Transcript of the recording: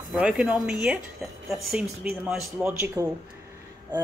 broken on me yet. That seems to be the most logical.